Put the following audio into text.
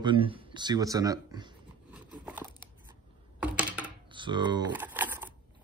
Open, see what's in it. So.